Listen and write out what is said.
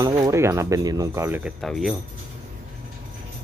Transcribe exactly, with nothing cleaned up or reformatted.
Mano de obra y ganas vendiendo un cable que está viejo.